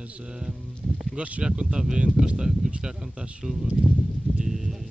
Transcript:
Mas gosto de jogar contra vento, gosto de jogar contra a chuva e.